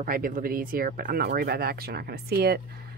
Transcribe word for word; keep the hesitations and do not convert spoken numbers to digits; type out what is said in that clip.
Probably be a little bit easier, but I'm not worried about that because you're not gonna see it.